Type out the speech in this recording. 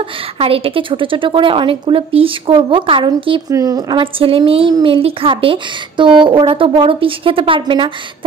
আর এটাকে ছোট ছোট করে অনেকগুলো পিস করব, কারণ কি আমার ছেলে মেয়েই মেনলি খাবে, তো ওরা তো বড় পিস খেতে পারবে না।